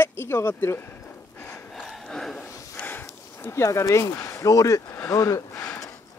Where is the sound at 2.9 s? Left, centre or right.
Left.